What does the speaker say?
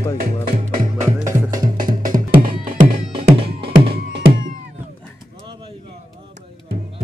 بھائی مار۔